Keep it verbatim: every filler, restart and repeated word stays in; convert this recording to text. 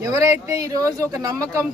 ఎవరైతే ఈ రోజు ఒక నమ్మకం.